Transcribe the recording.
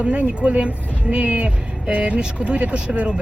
Головне, ніколи не шкодуйте те, що ви робите.